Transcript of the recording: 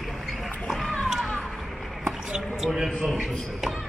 Bugün son.